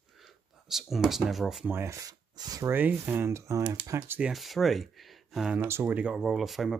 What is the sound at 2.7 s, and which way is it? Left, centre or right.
Speech, right.